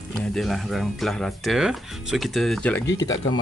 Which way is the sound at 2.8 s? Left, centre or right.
Left.